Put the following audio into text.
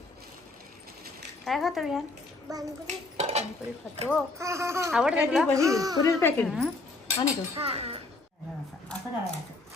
काय खातो विहान? पाणीपुरी खातो. आवडते तुला? पुरीच पॅकेट आणि का असं करायचं.